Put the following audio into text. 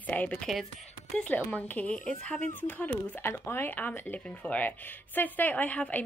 Today because this little monkey is having some cuddles and I am living for it. So today I have a